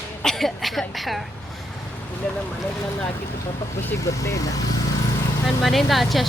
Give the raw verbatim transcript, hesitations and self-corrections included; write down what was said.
ಇಲ್ಲೆಲ್ಲ ಮನೆಗಳೆಲ್ಲ ಹಾಕಿದ್ದು ಪಾಪ ಖುಷಿಗೆ ಗೊತ್ತೇ ಇಲ್ಲ. ನಾನು ಮನೆಯಿಂದ ಆಚೆ.